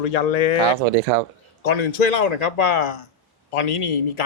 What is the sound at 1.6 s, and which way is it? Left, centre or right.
Speech, left.